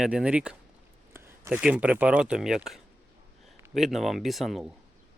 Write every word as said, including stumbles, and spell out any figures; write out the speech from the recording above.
Один рік таким препаратом, як видно вам, бісанол.